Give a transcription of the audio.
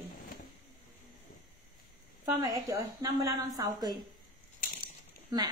Form này các chị ơi, 55 56 kg. Mã.